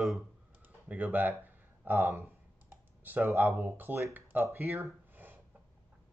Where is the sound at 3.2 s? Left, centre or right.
Right.